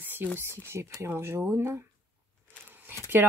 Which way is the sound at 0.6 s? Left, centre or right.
Right.